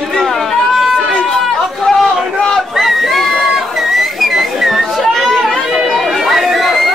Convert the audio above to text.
Encore une autre.